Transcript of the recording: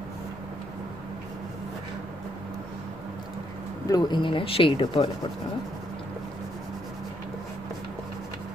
Blue ഇങ്ങനെ shade പോലെ കൊടുക്കണം.